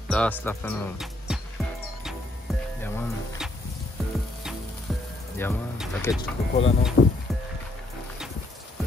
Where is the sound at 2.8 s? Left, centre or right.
Centre.